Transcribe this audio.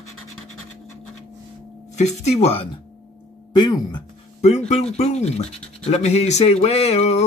51. Boom. Boom, boom, boom. Let me hear you say, well.